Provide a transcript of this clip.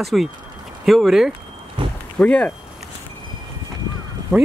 Last week. He over there? Where he at? Where he